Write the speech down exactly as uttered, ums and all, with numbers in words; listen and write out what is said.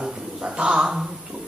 Usa tanto.